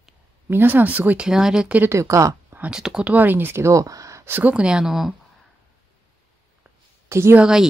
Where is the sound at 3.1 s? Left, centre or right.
Right.